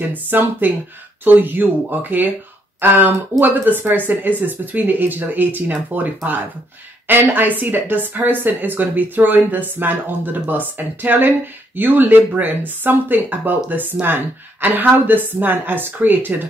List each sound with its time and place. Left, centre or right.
0.1 s speech: right